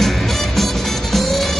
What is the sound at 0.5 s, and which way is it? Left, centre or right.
Music, centre.